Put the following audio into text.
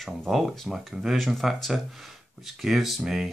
Volt is my conversion factor, which gives me